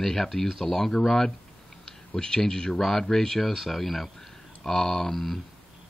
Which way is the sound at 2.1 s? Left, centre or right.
Centre.